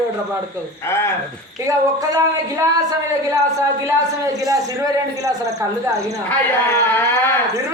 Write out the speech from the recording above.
పాడుకోవు. ఇక ఒక్కదాని గిలాస మీద గిలాస, గిలాస మీద గిలాస, 22 గిలాసుల కళ్ళు తాగిన.